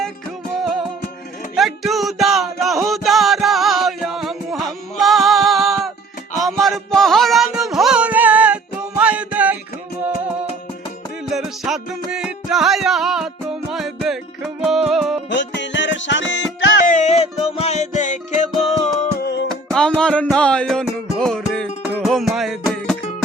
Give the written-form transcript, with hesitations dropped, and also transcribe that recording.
দেখবো। একটু দাঁড়াও দাঁড়াও ইয়া মুহাম্মদ, আমার পরাণ ভরে তোমায় দেখবো, দিলের স্বাদ মিটায়া তোমায় দেখবো। দিলের স্বামীটায় তোমায় দেখবো। আমার নয়ন ভরে তোমায় দেখবো।